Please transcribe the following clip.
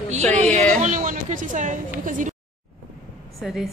So yeah. You're the only one who criticize because you. So this.